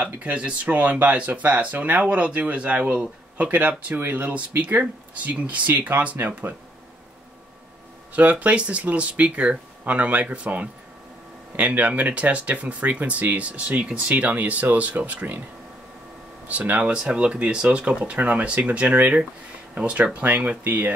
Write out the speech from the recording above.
Because it's scrolling by so fast. So now what I'll do is I will hook it up to a little speaker so you can see a constant output. So I've placed this little speaker on our microphone, and I'm going to test different frequencies so you can see it on the oscilloscope screen. So now let's have a look at the oscilloscope. I'll turn on my signal generator and we'll start playing with the